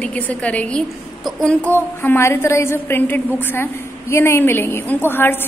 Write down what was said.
तरीके से करेगी, तो उनको हमारी तरह ये जो प्रिंटेड बुक्स हैं ये नहीं मिलेंगी। उनको हर